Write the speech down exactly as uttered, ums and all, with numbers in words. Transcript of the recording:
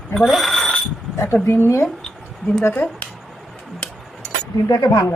এবারে একটা ডিম নিয়ে ডিমটাকে ডিমটাকে ভাঙলাম।